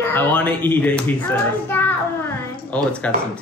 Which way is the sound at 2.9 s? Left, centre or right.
Centre.